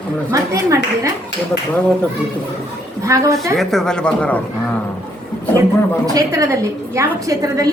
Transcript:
ಮತ್ತೇನ್ ಮಾಡಿದ್ದೀರಾ? ಭಾಗವತ ಪೂರ್ತಿ. ಭಾಗವತ. ಕ್ಷೇತ್ರದಲ್ಲಿ ಬರ್ತಾರೆ ಅವರು. ಸಂಪೂರ್ಣ ಭಾಗವತ. ಕ್ಷೇತ್ರದಲ್ಲಿ, ಯಾವ ಕ್ಷೇತ್ರದಲ್ಲಿ?